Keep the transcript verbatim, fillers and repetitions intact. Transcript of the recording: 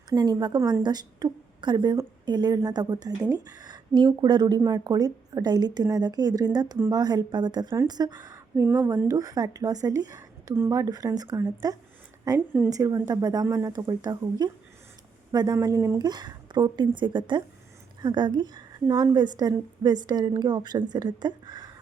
ನಾನು ಇವಾಗ ಒಂದಷ್ಟು ಕರಿಬೇವು ಎಲೆಗಳನ್ನ ತಗೋತಾ ಇದ್ದೀನಿ. ನೀವು ಕೂಡ ರೂಢಿ ಮಾಡ್ಕೊಳ್ಳಿ ಡೈಲಿ ತಿನ್ನೋದಕ್ಕೆ. ಇದರಿಂದ ತುಂಬ ಹೆಲ್ಪ್ ಆಗುತ್ತೆ ಫ್ರೆಂಡ್ಸ್. ನಿಮ್ಮ ಒಂದು ಫ್ಯಾಟ್ ಲಾಸಲ್ಲಿ ತುಂಬ ಡಿಫ್ರೆನ್ಸ್ ಕಾಣುತ್ತೆ. ಆ್ಯಂಡ್ ನೆನೆಸಿರುವಂಥ ಬಾದಾಮನ್ನು ತೊಗೊಳ್ತಾ ಹೋಗಿ. ಬಾದಾಮಲ್ಲಿ ನಿಮಗೆ ಪ್ರೋಟೀನ್ ಸಿಗುತ್ತೆ. ಹಾಗಾಗಿ ನಾನ್ ವೆಜಿಟೇರಿಯನ್ ವೆಜಿಟೇರಿಯನ್ಗೆ ಆಪ್ಷನ್ಸ್ ಇರುತ್ತೆ.